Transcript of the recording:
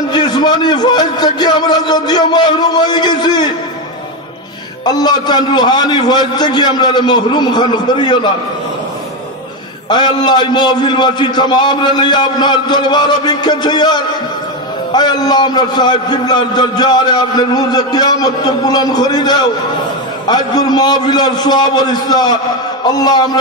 জিসমানি ফয়েজ থাকি আমরা যদিও মহরুম অই গেছি, আল্লাহ, তান রুহানি ফয়েজ থাকি আমরারে মহরুম খান করিও না। আয় আল্লাহ, এই মহফিলবাসী তামামরে লইয়া আপনার দরবারো ভিক্ষা চাইয়ার। আয় আল্লাহ, আমরার সাহেব কিবলার দরজারে আপনে রোজে কিয়ামত তক বুলন্দ করি দেও। আজকুর মাহফিলর সওয়াবর হিস্সা আল্লাহ, আমরা